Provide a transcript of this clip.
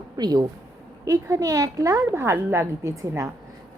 প্রিয়। এখানে একলা আর ভালো লাগিতেছে না।